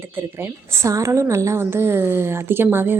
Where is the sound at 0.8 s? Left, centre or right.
Right.